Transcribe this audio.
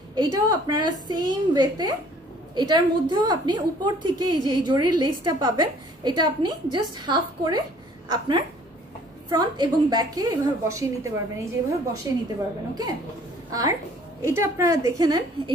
এইটাও আপনারা সেম ওয়েতে, এটার মধ্যেও আপনি উপর থেকে এই যে এই জরির লেসটা পাবেন, এটা আপনি জাস্ট হাফ করে আপনার ফ্রন্ট এবং ব্যাকে এভাবে বসিয়ে নিতে পারবেন, এই যে এভাবে বসিয়ে নিতে পারবেন। ওকে, আর এটা আপনারা দেখে নেন।